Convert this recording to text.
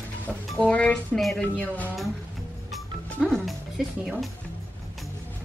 Of course, meron yung, this is new.